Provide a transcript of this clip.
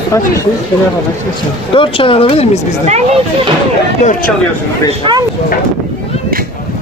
Kaç kişiyiz? Birer bardak çay. 4 çay alabilir miyiz biz de? 4 çalıyorsunuz beyefendi.